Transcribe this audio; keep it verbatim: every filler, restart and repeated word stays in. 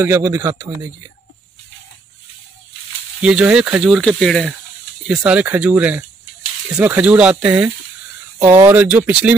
करके आपको दिखाता हूँ। देखिए ये जो है खजूर के पेड़ हैं, ये सारे खजूर हैं, इसमें खजूर आते हैं। और जो पिछली।